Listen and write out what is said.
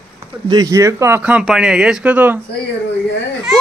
देखिए आँखा में पानी आ गया इसको तो। सही है, रोई है।